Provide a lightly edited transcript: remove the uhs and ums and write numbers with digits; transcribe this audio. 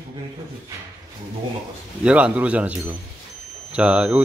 두 개는 켜져 있어요. 요거만 껐어요. 얘가 안 들어오잖아, 지금. 자, 요.